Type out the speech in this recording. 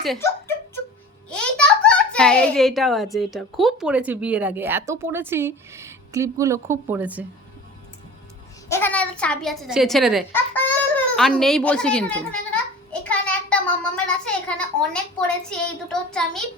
চুপ চুপ চুপ, এইটাও তো আছে। হ্যাঁ, এই যে এটাও আছে। এটা খুব পড়েছি বিয়ের আগে, এত পড়েছি, ক্লিপগুলো খুব পড়েছে। এখানে একটা চাবি আছে। ছেড়ে দে, আর নেই বলছি কিন্তু। এখানে একটা মামামের আছে, এখানে অনেক পড়েছি। এই দুটো হচ্ছে আমি।